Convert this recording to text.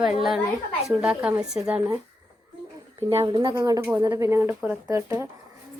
വെള്ളമാണ്, ചൂടാക്കാൻ വെച്ചതാണ്. പിന്നെ അവിടെ നിന്നൊക്കെ അങ്ങോട്ട് പോകുന്നത് പിന്നെ അങ്ങോട്ട് പുറത്തോട്ട്.